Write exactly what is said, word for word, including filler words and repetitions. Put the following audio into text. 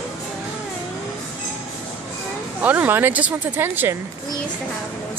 Oh, never mind. It just wants attention. We used to have.